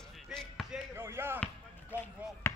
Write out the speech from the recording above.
Big J. Yo, Jan, come, bro.